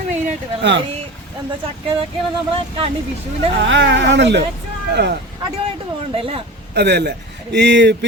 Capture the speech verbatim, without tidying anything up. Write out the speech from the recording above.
മെയിനായിട്ട് വെള്ളരി, എന്താ ചക്ക, ഇതൊക്കെയാണ് നമ്മളെ കണി വിഷുവിന്റെ. ആ, ആണല്ലോ. അടിപൊളിയായിട്ട് പോകണ്ടല്ലേ? അതെ അല്ലേ? ഈ.